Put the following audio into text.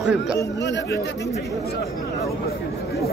خريبكة.